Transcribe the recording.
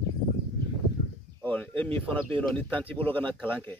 Ɔ, e min fana bɛ yen nɔ ni temps t'i bolo ka na kalan kɛ.